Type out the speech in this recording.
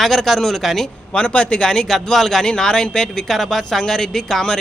నాగర్ కర్నూలు కానీ, వనపర్తి కానీ, గద్వాల్ కానీ, నారాయణపేట, వికారాబాద్, సంగారెడ్డి, కామారెడ్డి.